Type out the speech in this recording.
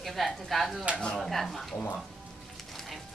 Give that to Gagu or Oma? No, Oma. Oma. Okay.